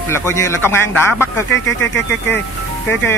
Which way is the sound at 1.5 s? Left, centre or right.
Left.